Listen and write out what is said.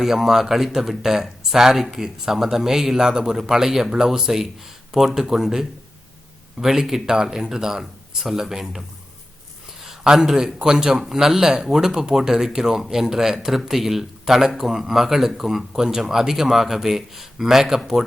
அம்மா கழித்துவிட்ட சாரிக்கு சம்மந்தமே இல்லாத ஒரு பழைய பிளவுஸை போட்டுக்கொண்டு வெளிக்கிட்டாள் என்றுதான் சொல்ல வேண்டும். அன்று கொஞ்சம் நல்ல உடுப்பு போட்டு இருக்கிறோம் என்ற திருப்தியில் தனக்கும் மகளுக்கும் கொஞ்சம் அதிகமாகவே மேக்கப்.